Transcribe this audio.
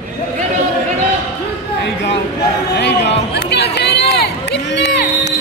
There you go. There you go. Let's go, Jaden! Keep it there!